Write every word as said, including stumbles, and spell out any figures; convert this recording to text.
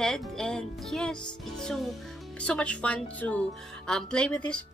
And yes, it's so so much fun to um, play with this.